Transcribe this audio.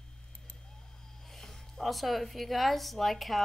Also, if you guys like how